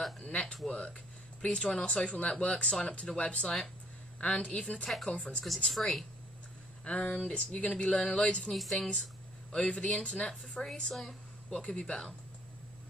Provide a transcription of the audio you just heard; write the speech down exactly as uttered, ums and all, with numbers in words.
Network. Please join our social network, sign up to the website, and even the tech conference, because it's free. And it's, you're gonna be learning loads of new things over the internet for free, so what could be better?